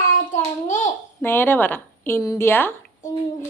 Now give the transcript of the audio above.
നേരെ പറ. ഇന്ത്യ.